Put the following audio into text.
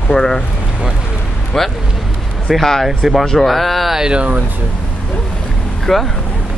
Quarter. What? Say hi. Say bonjour. I don't want to. Quoi?